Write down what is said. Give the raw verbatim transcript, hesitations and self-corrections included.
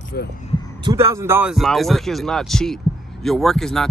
Two thousand dollars. My work is not cheap. Your work is not.